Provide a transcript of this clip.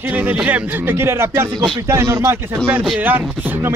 Giles del Irem, que quiere rapear si con freestyle es normal que se perderán. No me